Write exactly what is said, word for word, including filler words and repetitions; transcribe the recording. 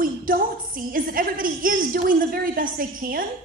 We don't see is that everybody is doing the very best they can.